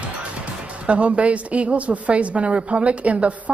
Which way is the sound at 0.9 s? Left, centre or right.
Right.